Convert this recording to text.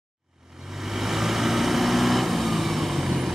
(no speech)